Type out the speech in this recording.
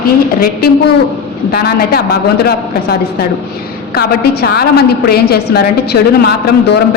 రెట్టింపు ధనాన్ని అయితే ఆ భగవంతుడు ప్రసాదిస్తాడు. కాబట్టి చాలామంది ఇప్పుడు ఏం చేస్తున్నారంటే చెడును మాత్రం దూరం.